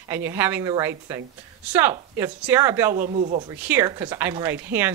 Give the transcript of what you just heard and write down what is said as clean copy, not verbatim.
And you're having the right thing. So if Sarabelle will move over here, because I'm right-handed.